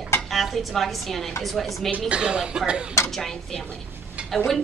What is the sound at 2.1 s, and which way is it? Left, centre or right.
Speech, centre.